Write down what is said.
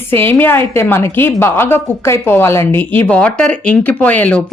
సేమియా అయితే మనకి బాగా కుక్ అయిపోవాలండి. ఈ వాటర్ ఇంకిపోయేలోపు.